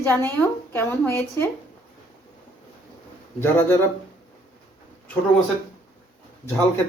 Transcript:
জানিও কেমন হয়েছে। যারা যারা ছোট মাছের ঝাল খেতে।